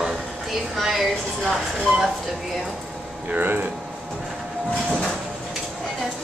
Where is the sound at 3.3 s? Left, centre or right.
Right.